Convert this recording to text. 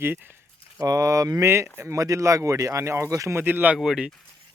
की मे मधील लागवडी आणि ऑगस्टमधील लागवडी.